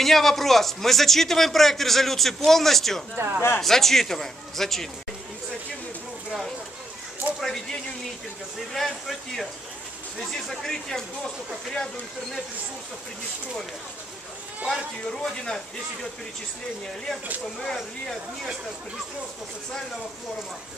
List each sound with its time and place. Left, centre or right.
0.0 s a man's voice: centre
3.2 s speech: right
3.6 s a man's voice: centre
7.3 s speech: centre
8.7 s a man's voice: centre
15.0 s speech: centre